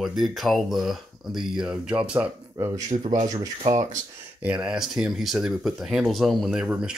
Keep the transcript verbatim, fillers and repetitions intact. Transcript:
I did call the, the uh, job site uh, supervisor, Mister Cox, and asked him. He said they would put the handles on whenever Mister